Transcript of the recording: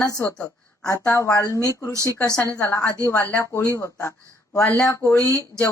होतं. आता वाल्मिक ऋषी कशाने झाला? आधी वाल्या कोळी होता. वाल्या कोळी जेव्हा